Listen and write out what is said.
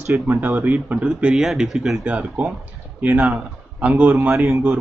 ஸ்டேட்மெண்ட்டை அவர் ரீட் பண்ணுறது பெரிய டிஃபிகல்ட்டாக இருக்கும். ஏன்னா அங்கே ஒரு மாதிரி இங்கே ஒரு